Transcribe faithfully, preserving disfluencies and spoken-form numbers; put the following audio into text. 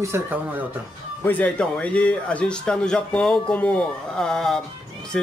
Muy cerca uno de otro. Pois é, então, ele, a gente está no Japão, como a,